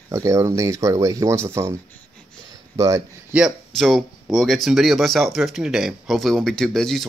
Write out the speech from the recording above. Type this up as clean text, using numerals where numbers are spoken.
Okay, I don't think he's quite awake. He wants the phone. But, yep, so we'll get some video of us out thrifting today. Hopefully it won't be too busy, so